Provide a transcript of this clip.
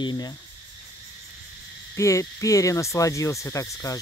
Перенасладился, так скажем.